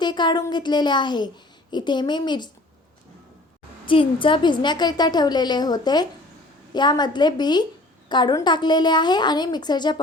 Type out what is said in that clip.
ते काढून घेतलेले आहे. इथे मी चिंच भिजण्याकरिता ठेवलेले होते, यामधले बी काढून टाकलेले आहे आणि मिक्सरच्या.